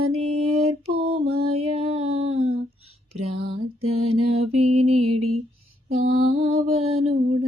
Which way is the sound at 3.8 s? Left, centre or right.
Right.